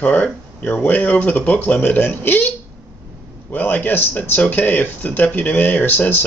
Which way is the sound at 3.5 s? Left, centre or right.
Left.